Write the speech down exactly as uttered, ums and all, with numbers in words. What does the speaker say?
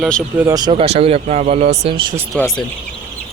সুপ্রিয় দর্শক, আশা করি আপনারা ভালো আছেন, সুস্থ আছেন।